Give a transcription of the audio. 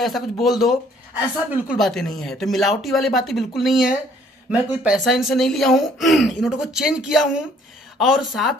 ऐसा कुछ बोल दो, ऐसा बिल्कुल बातें नहीं है। तो मिलावटी वाली बातें बिल्कुल नहीं है। मैं कोई पैसा इनसे नहीं लिया हूँ, इन्वर्टर को चेंज किया हूँ और साथ।